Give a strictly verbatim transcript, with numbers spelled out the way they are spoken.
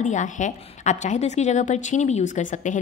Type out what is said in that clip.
दिया है। आप चाहे तो इसकी जगह पर चीनी भी यूज़ कर सकते हैं।